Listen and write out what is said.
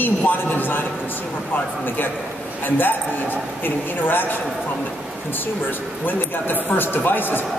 Wanted to design a consumer product from the get-go, and that means getting interaction from the consumers when they got the first devices.